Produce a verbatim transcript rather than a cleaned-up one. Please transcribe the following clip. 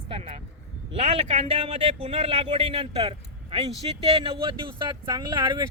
असताना लाल कांद्यामध्ये पुनर्लागवडीनंतर ऐंशी ते नव्वद दिवसात चांगलं हार्वेस्ट.